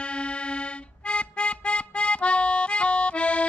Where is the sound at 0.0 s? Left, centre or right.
Left.